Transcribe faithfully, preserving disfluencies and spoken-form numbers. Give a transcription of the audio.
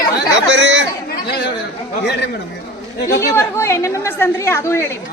ಇಲ್ಲಿವರೆಗೂ N M M S ಅಂದ್ರಿ, ಅದು ಹೇಳಿ.